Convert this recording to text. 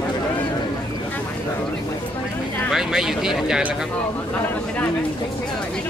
ไม่อยู่ที่อาจารย์แล้วครับ